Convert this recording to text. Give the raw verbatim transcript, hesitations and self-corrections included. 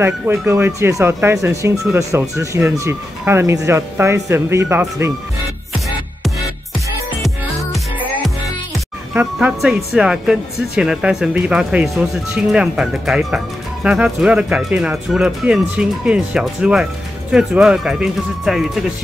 来为各位介绍戴森新出的手持吸尘器，它的名字叫戴森 V 八 Slim。那它这一次啊，跟之前的戴森 V 八可以说是轻量版的改版。那它主要的改变啊，除了变轻变小之外，最主要的改变就是在于这个。